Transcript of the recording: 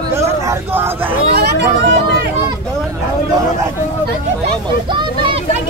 Governor go back! Governor go back! Go back!